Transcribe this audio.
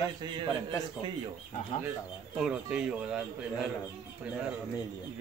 Sí, parentesco. Es tío. Ajá. Es puro tío, ¿verdad? En primer familia.